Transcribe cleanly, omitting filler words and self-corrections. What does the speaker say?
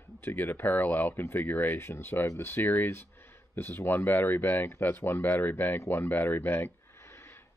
to get a parallel configuration. So I have the series. This is one battery bank, that's one battery bank, one battery bank.